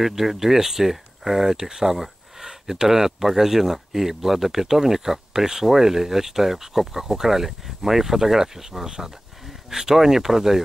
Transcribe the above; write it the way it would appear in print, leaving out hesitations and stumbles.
200 этих самых интернет-магазинов и плодопитомников присвоили, я считаю, в скобках украли, мои фотографии с моего сада. Что они продают?